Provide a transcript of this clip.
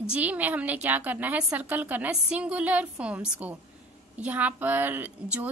जी में हमने क्या करना है, सर्कल करना है सिंगुलर फॉर्म्स को। यहाँ पर जो।